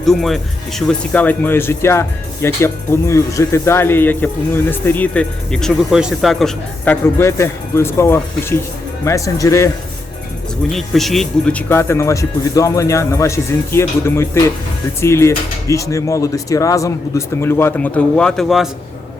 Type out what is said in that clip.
Думаю, якщо вас цікавить моє життя, як я планую жити далі, як я планую не старіти. Якщо ви хочете також так робити, обов'язково пишіть месенджери, дзвоніть, пишіть, буду чекати на ваші повідомлення, на ваші дзвінки. Будемо йти до цілі вічної молодості разом, буду стимулювати, мотивувати вас.